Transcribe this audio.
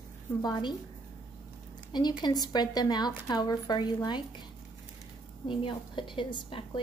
Body. And you can spread them out however far you like. Maybe I'll put his back leg.